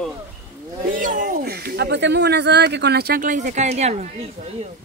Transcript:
Apostemos una soda que con las chanclas y se cae el diablo.